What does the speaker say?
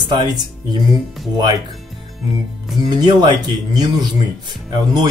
Ставить ему лайк. Мне лайки не нужны, но